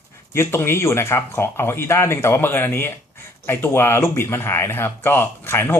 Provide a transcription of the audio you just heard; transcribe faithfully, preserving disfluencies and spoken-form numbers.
ยึดตรงนี้อยู่นะครับ ของเอาอีกด้านหนึ่งแต่ว่าบังเอิญอันนี้ ไอตัวลูกบิดมันหายนะครับ ก็ไขมัน